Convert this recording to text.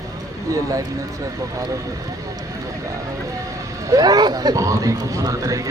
ये live match है बोकारो। बहुत ही खूबसूरत तरीके।